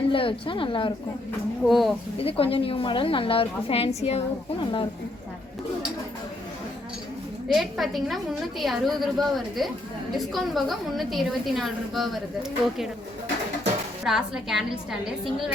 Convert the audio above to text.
வச்சா நல்லாயிருக்கும். ஓ. இது கொஞ்சம் நியூ மாடல், நல்லாயிருக்கும். ஃபேன்சியாகவும் இருக்கும், நல்லாயிருக்கும். ரேட் பார்த்தீங்கன்னா 360 ரூபாய் வருது. டிஸ்கவுண்ட் போக 324 ரூபாய் வருது. ஓகேடா. பிராஸ்ல candle stand single.